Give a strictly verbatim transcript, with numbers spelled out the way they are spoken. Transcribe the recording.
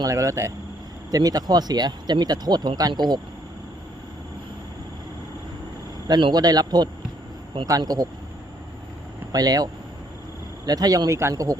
อะไรก็แล้วแต่ จะมีแต่ข้อเสีย จะมีแต่โทษของการโกหก และหนูก็ได้รับโทษ ของการโกหก ไปแล้ว และถ้ายังมีการโกหก